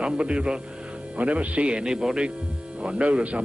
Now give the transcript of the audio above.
Somebody, I never see anybody. I know there's